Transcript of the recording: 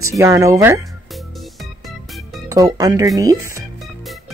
Yarn over, go underneath.